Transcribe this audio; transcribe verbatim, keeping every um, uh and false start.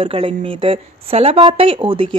அவர்களின் மீது ஸலவாத்தை ஓதுகிறார்.